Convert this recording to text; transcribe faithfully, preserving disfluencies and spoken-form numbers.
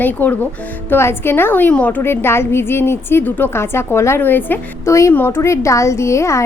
করব। তো আজকে না ওই মটরের ডাল ভিজিয়ে নিচ্ছি, দুটো কাঁচা কলা রয়েছে। তো এই মটরের ডাল দিয়ে আর।